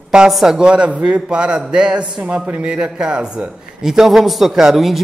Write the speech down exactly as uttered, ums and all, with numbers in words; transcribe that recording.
Passa agora a vir para a décima primeira casa. Então vamos tocar o indicador.